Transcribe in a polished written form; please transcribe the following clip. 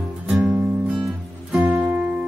(no speech)